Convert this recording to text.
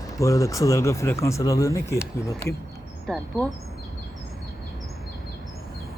Bu arada kısa dalga frekans aralığı ne ki? Bir bakayım. 短波。